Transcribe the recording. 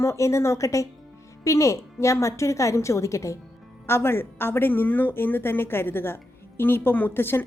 എന്ന് നോക്കട്ടെ. പിന്നെ ഞാൻ മറ്റൊരു കാര്യം ചോദിക്കട്ടെ. അവൾ അവിടെ നിന്നു എന്ന് തന്നെ കരുതുക. ഇനിയിപ്പോൾ മുത്തച്ഛൻ